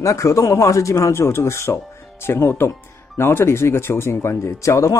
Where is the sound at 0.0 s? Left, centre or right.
Left.